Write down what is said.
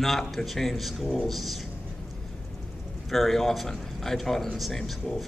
Not to change schools very often. I taught in the same school.